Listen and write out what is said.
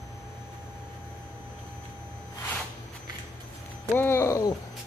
Whoa!